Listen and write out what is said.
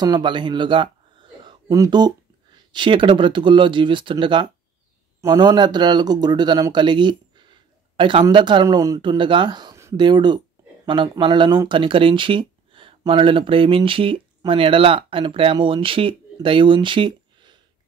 బలహీనులుగా ఉంటూ చీకటి బ్రతుకుల్లో జీవిస్తుండగా, మనోనేత్రాలకు గురుడితనం కలిగి ఆ యొక్క అంధకారంలో ఉంటుండగా దేవుడు మనలను కనికరించి, మనలను ప్రేమించి, మన ఎడల ఆయన ప్రేమ ఉంచి, దయ ఉంచి.